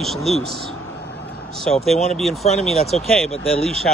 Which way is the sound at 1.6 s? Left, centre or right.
Centre.